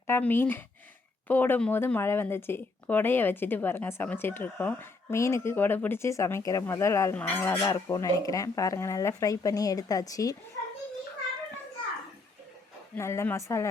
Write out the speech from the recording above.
மீன் போடும் போது மழை வந்துச்சு. கொடையை வச்சுட்டு பாருங்கள் சமைச்சிட்ருக்கோம். மீனுக்கு கொடை பிடிச்சி சமைக்கிற முதல் ஆள் நாங்களாக தான் இருப்போம்னு நினைக்கிறேன். பாருங்கள், நல்லா ஃப்ரை பண்ணி எடுத்தாச்சு. நல்ல மசாலா.